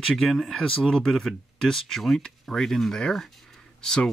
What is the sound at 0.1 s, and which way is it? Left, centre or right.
Speech, centre.